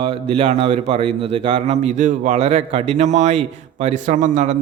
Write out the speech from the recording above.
ഇതിലാണ് അവർ പറയുന്നത്. കാരണം ഇത് വളരെ കഠിനമായി പരിശ്രമം.